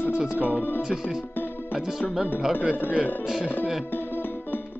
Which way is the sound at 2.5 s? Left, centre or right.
Right.